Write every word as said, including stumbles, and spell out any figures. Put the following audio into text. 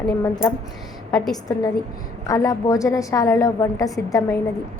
అనే మంత్రం పఠిస్తున్నది. అలా భోజనశాలలో వంట సిద్ధమైనది.